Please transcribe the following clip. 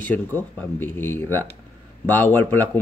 Ko, pambihira. Bawal pala.